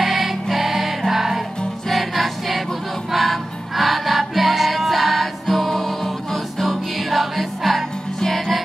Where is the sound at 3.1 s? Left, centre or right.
Centre.